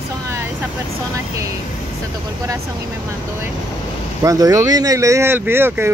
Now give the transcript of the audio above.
A esa persona que se tocó el corazón y me mandó esto. Cuando yo vine y le dije el video que